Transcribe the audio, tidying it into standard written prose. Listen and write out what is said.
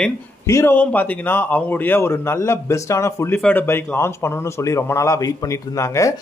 ஹீரோவும் பார்த்தீங்கன்னா அவங்களுடைய ஒரு நல்ல பெஸ்ட்டான ஃபுல்லிஃபைடு பைக் லான்ச் பண்ணணும்னு சொல்லி ரொம்ப நாளாக வெயிட் பண்ணிட்டு இருந்தாங்க.